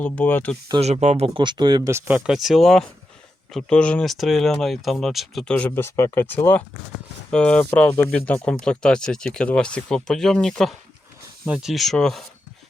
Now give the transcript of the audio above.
Лобове тут теж баба коштує, безпека ціла. Тут теж не стріляна і там начебто теж безпека ціла. Правда, бідна комплектація, тільки два стеклоподйомника. На ті, що.